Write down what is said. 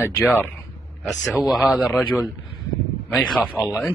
نجار. هسه هو هذا الرجل ما يخاف الله.